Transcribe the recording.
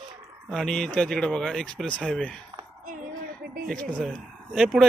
आणि त्या तिकडे बघा express highway, express highway. ए पुढे.